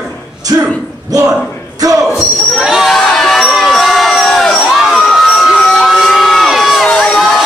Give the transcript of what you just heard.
2, 1, go!